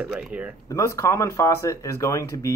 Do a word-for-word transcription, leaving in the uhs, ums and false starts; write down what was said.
Right here. The most common faucet is going to be